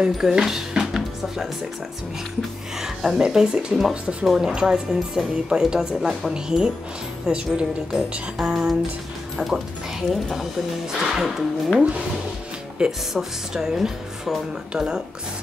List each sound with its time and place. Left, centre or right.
0.2 s music: centre
3.2 s speech: centre
12.8 s speech: centre